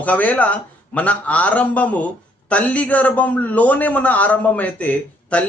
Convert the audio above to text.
ఒకవేళ మన ఆరంభము తల్లి గర్భంలోనే మన ఆరంభం అయితే తల్లి.